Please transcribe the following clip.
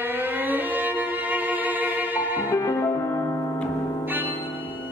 (no speech)